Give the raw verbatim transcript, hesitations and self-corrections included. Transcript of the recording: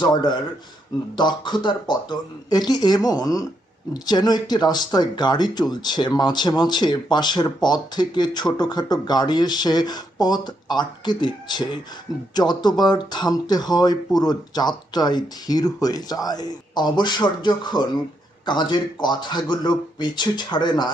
Order, দক্ষতার পতন। এটি এমন যেন একটি রাস্তায় গাড়ি চলছে, মাঝে মাঝে পাশের পথ থেকে ছোটখাটো গাড়ি এসে পথ আটকে দিচ্ছে। যতবার থামতে হয়, পুরো যাত্রাই ধীর হয়ে যায়। অবসর যখন কাজের কথাগুলো পিছু ছাড়ে না।